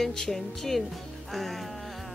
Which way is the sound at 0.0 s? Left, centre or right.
Centre.